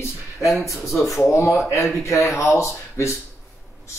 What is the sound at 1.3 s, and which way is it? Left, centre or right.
Speech, left.